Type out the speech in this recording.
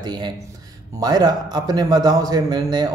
हैं। मायरा अपने मदाहों से मिलने।